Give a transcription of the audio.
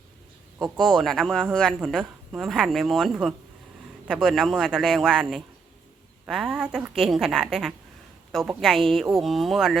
โกโก้นั่นเอาเมื่อเฮือนผุนเด้อเมื่อบ้านแม่มอนพุ่น ถ้าเบิ่นเอาเมื่อตะแลงว่าอันนี้ ป้าเจ้าเก่งขนาดได้ฮะ โตบักใหญ่อุ่มเมื่อ